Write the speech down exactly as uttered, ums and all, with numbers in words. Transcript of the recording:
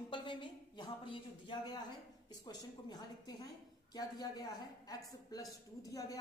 Simple way में यहाँ पर ये जो दिया गया है इस क्वेश्चन को हम यहाँ लिखते हैं। क्या दिया गया है, x plus two दिया गया।